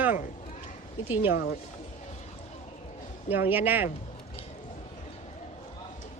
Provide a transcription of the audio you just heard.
อง วิธีหยอง หยองยานาง